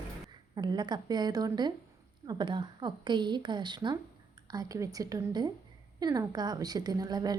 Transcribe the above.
നല്ല കപ്പയായതുകൊണ്ട്. അപ്പോൾ ദാ ഒക്കെ ഈ കഷ്ണം ആക്കി വെച്ചിട്ടുണ്ട്. ഇനി നമുക്ക് ആവശ്യത്തിനുള്ള വെള്ളം.